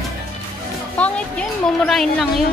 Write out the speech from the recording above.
Pangit yun. Mumurahin lang yun.